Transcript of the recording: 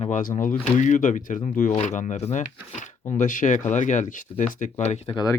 Bazen oluyor. Duyuyu da bitirdim. Duyu organlarını. Bunu da şeye kadar geldik işte. Destek ve harekete kadar.